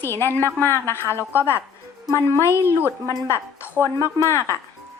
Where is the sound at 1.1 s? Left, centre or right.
Right.